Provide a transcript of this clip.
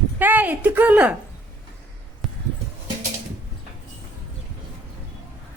ಏಯ್ ತಿಕ್ಕಲ್ಲ.